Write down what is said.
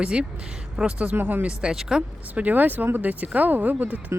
Просто з мого містечка. Сподіваюсь, вам буде цікаво, ви будете.